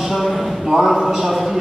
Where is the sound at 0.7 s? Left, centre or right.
Centre.